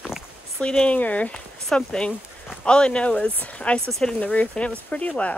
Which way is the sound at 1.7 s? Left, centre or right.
Centre.